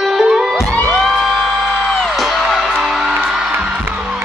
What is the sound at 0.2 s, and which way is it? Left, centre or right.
Music, centre.